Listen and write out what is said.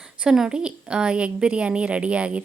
So ನೋಡಿ, egg biryani ರೆಡಿಯಾಗಿದೆ.